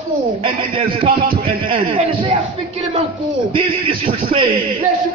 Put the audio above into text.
And it has come to an end. Ene se ya fikile makumu. This is to say, Leswi.